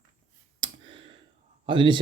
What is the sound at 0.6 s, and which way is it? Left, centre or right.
Clicking, centre.